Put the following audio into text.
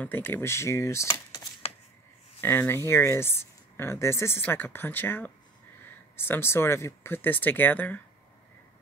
Think it was used. And here is this. This is like a punch out. Some sort of, you put this together.